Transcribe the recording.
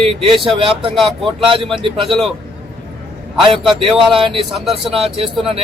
దేశవ్యాప్తంగా కోట్లాది మంది ప్రజలు ఆ యొక్క దేవాలయాన్ని సందర్శన చేస్తున్న.